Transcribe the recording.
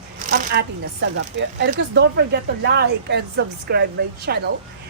Ang ating nasagap. And of course, don't forget to like and subscribe my channel.